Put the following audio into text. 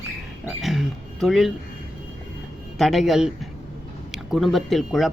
தொழில் தடைகள், குடும்பத்தில் குழப்பம்.